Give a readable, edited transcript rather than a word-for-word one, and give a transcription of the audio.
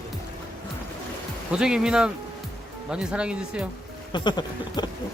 보조개 미남 많이 사랑해주세요.